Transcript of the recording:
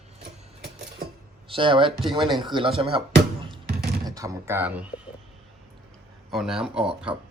แช่ไว้ทิ้งไว้1 คืนแล้วใช่ไหมครับ ให้ทำการ เอาน้ำออกครับ